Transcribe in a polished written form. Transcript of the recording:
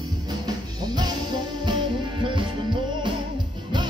I'm not gonna let 'em catch me, no. Not